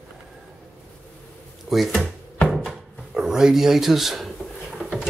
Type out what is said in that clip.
With radiators.